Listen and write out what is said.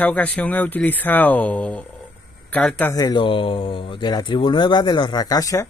Esta ocasión he utilizado cartas de la tribu nueva, de los Rakshasa.